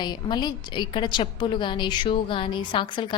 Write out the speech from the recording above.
మళ్ళీ ఇక్కడ చెప్పులు కానీ, షూ కానీ, సాక్సులు.